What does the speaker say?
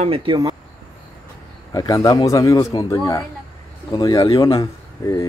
Metió más. Acá andamos, amigos, con doña Leona.